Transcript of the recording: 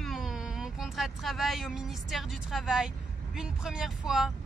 Mon contrat de travail au ministère du Travail une première fois.